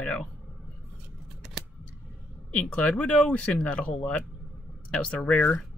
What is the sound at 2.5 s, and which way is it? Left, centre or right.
Speech, left.